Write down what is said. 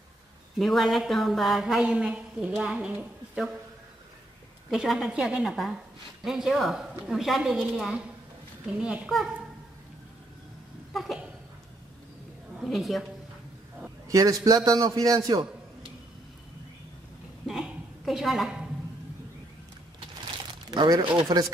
Niwalahto ompa Jaime, kilia, nikisto. ¿Ke xiwaltlachia, ke nopa? Fidencio, noxali kilia. Kilia, tikwas. Take, Fidencio. ¿Quieres plátano, Fidencio? Ne, ¿ke xiwala? A ver, ofrezca.